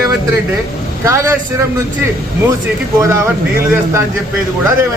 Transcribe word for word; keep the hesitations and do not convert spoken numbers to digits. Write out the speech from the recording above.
రేవంత్ రెడ్డి. కాళేశ్వరం నుంచి మూసీకి గోదావరి నీళ్లు తెస్తా అని చెప్పేది కూడా రేవంత్.